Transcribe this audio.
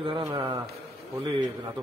Ήταν ένα πολύ δυνατό.